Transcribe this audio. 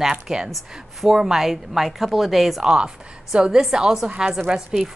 Napkins for my couple of days off. So this also has a recipe.